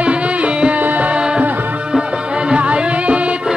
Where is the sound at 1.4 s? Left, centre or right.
Right.